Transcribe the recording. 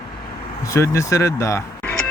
Сьогодні середа.